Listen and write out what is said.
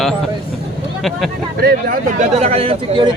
Pre, dapat magdadala ka na ng security.